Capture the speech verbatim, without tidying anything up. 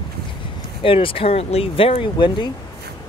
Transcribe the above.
It is currently very windy.